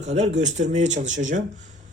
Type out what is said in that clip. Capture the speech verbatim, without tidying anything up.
Kadar göstermeye çalışacağım.